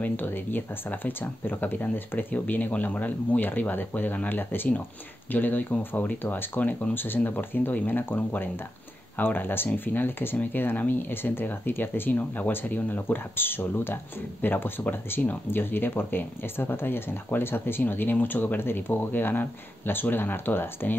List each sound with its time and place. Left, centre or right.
0.0 s speech: left